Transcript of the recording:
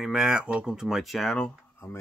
Hey Matt, welcome to my channel. I'm